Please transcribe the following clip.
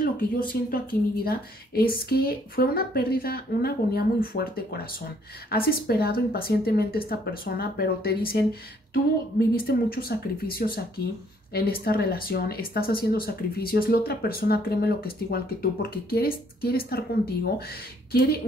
Lo que yo siento aquí en mi vida es que fue una pérdida, una agonía muy fuerte, corazón. Has esperado impacientemente a esta persona, pero te dicen, tú viviste muchos sacrificios aquí en esta relación, estás haciendo sacrificios. La otra persona, créeme lo que está igual que tú, porque quiere estar contigo, quiere.